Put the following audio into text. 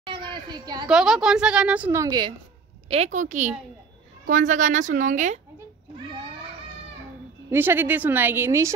Cocoa कौन सा गाना सुनोगे? ए कोकी कौन सा गाना सुनोगे? निशा दीदी सुनाएगी। निशा।